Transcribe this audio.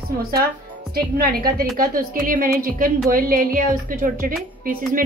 Samosa stick बनाने का तरीका, तो उसके लिए मैंने चिकन बॉयल ले लिया, उसको छोटे छोटे पीसेस में।